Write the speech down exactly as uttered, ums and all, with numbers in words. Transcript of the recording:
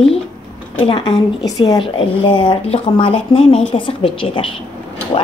إلى أن يصير اللقم مالتنا ما يلتصق بالجدر.